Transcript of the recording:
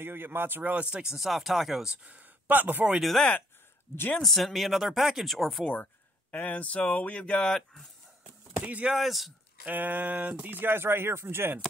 Go get mozzarella sticks and soft tacos. But before we do that, Jen sent me another package or four. And so we have got these guys and these guys right here from Jen.